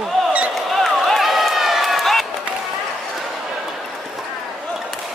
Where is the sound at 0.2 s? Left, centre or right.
Centre.